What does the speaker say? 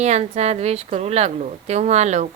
यांचा द्वेष करू लागलो. तेव्हा.